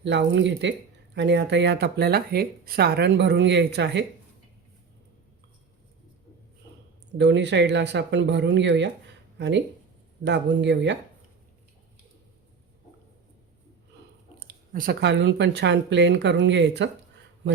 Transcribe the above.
लावून घेते आणि आता यात आपल्याला हे सारण भरून घ्यायचं आहे. दोन्ही साईडला असं आपण भरून घेऊया आणि दाबून घेऊया. असं खालून पण छान प्लेन करून घ्यायचं.